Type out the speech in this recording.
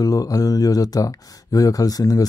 알려졌다. 요약할 수 있는 것은.